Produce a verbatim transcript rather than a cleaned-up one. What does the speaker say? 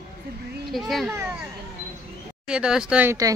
ठीक है। ये दोस्तों ईंटें।